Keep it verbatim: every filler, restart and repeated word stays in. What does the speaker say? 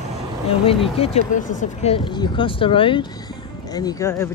And when you get your birth certificate, you cross the road and you go over.